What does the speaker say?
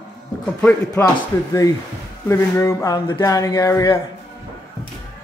Completely plastered the living room and the dining area.